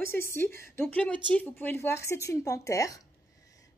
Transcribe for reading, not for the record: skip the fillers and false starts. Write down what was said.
Ceci. Donc le motif, vous pouvez le voir, c'est une panthère.